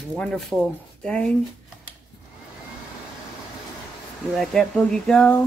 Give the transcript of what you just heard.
Wonderful thing. You let that boogie go.